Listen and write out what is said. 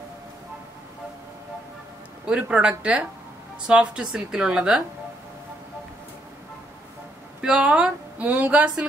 ഒരു product soft സിൽക്കിലുള്ളത്. Pure moonga silk.